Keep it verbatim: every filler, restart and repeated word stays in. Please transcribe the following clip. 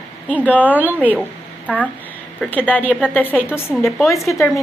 Engano meu, tá? Porque daria pra ter feito assim, depois que terminou.